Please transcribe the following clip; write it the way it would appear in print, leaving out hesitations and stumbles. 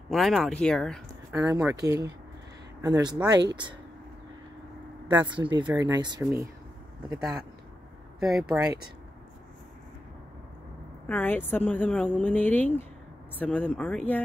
When I'm out here and I'm working and there's light, that's going to be very nice for me. Look at that. Very bright. All right, some of them are illuminating. Some of them aren't yet.